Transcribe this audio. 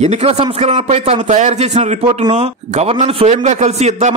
ఎన్నికల సంస్కరణపై తాను తయారు చేసిన రిపోర్టును గవర్నర్ స్వయంగా కలిసి ఇద్దామని.